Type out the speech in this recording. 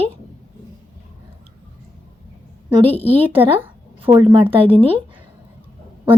ನೋಡಿ, ಈ ಥರ ಫೋಲ್ಡ್ ಮಾಡ್ತಾಯಿದ್ದೀನಿ.